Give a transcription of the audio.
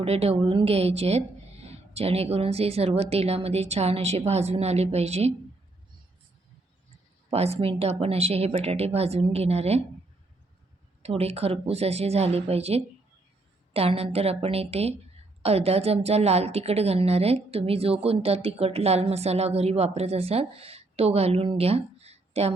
थोडे ढवळून घ्यायचे आहेत, जेणेकरून ते सर्व तेलामध्ये छान असे भाजून आले पाहिजे. 5 मिनटं आपण असे हे बटाटे भाजून घेणार आहे. थोडे खरपूस असे झाले पाहिजेत. त्यानंतर आपण इथे अर्धा चमचा लाल तिखट घालणार आहे. तुम्ही जो कोणता तिखट लाल मसाला घरी वापरत असाल तो घालून घ्या.